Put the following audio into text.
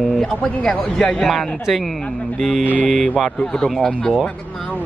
Apa iki kok iya. Mancing di Waduk Kedungombo.